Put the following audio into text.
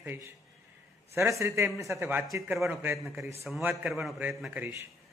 થઈશ, સરસ રીતે એમની સાથે વાતચીત કરવાનો પ્રયત્ન કરીશ, સંવાદ કરવાનો પ્રયત્ન કરીશ.